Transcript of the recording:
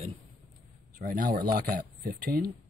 So right now we're at lockout 15.